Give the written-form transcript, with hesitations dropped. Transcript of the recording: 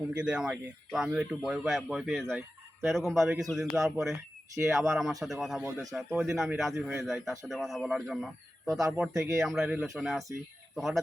হুমকি দেয় আমাকে। তো আমিও একটু ভয় পেয়ে যাই। তো এরকমভাবে কিছুদিন যাওয়ার পরে সে আবার আমার সাথে কথা বলতে চায়। তো ওই দিন আমি রাজি হয়ে যাই তার সাথে কথা বলার জন্য। তো তারপর থেকেই আমরা রিলেশনে আছি। তো হঠাৎ।